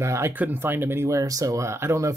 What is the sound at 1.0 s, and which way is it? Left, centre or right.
Speech, right.